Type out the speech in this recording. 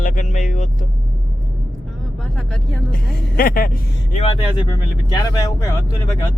લગ્નમાં એવી હોત તો. હા, પાછા કરિયાનું થાય. એ વાત હશે ફેમિલી, ત્યારે ભાઈ એવું કઈ હતું નહીં બાકી.